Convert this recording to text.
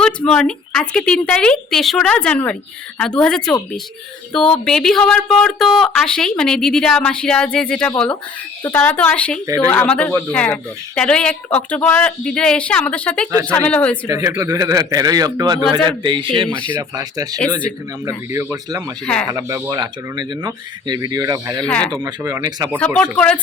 Good morning. আজকে 3 তারিখ, 3রা জানুয়ারি 2024। তো বেবি হওয়ার পর তো আসেই, মানে দিদিরা মাসিরা যে যেটা বলো, তো তারা তো আসেই। তো আমাদের 13ই অক্টোবর হ্যাঁ, 2010। 13ই অক্টোবর দিদিরা এসে আমাদের সাথে একটু ঝামেলা হয়েছিল। 13ই অক্টোবর 2023-এ মাসিরা ফার্স্ট আসছিল, যেখানে আমরা ভিডিও করছিলাম মাসিদের খারাপ ব্যবহার আচরণের জন্য। এই ভিডিওটা ভাইরাল হয়েছে, তোমরা সবাই অনেক সাপোর্ট সাপোর্ট। করেছো।